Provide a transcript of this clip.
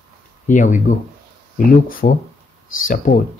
Here we go. We look for support.